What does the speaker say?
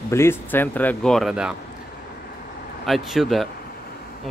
Близ центра города. Отсюда.